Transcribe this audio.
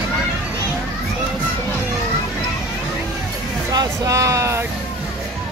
Sasak.